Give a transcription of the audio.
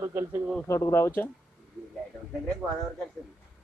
కలిసి చోటుకు రావచ్చా? లైట్ హౌస్ దగ్గరే గోదావరి కలిసింది.